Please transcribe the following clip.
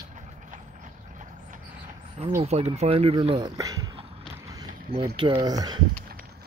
I don't know if I can find it or not. But